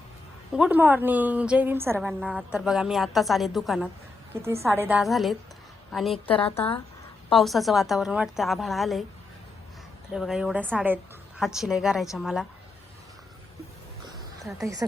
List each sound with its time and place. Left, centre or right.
0.5 s a woman's voice: centre
6.4 s speech: centre
7.3 s a woman's voice: centre
10.1 s a woman's voice: centre
14.6 s speech: centre